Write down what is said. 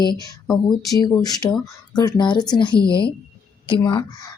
अहो, जी गोष्ट घडणारच नाही आहे किंवा.